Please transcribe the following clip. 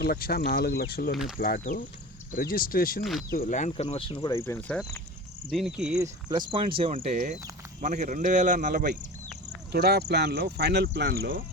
Lakh 4 లక్షల్లోనే plot, registration with land conversion కూడా అయిపోయింది sir. దీనికి ప్లస్ పాయింట్స్ ఏమంటే మనకి 2040 తుడా ప్లాన్లో, ఫైనల్ ప్లాన్లో.